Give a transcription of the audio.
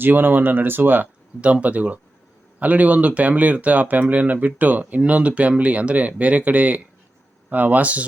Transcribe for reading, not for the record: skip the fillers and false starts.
ಜೀವನವನ್ನು ನಡೆಸುವ ದಂಪತಿಗಳು. ಆಲ್ರೆಡಿ ಒಂದು ಫ್ಯಾಮಿಲಿ ಇರುತ್ತೆ. ಆ ಫ್ಯಾಮಿಲಿಯನ್ನು ಬಿಟ್ಟು ಇನ್ನೊಂದು ಫ್ಯಾಮಿಲಿ, ಅಂದರೆ ಬೇರೆ ಕಡೆ ವಾಸಿಸುವ.